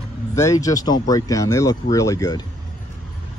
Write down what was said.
They just don't break down. They look really good.